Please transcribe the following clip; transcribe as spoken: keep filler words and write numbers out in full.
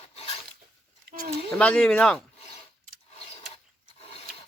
สบายดีพี่น้อง.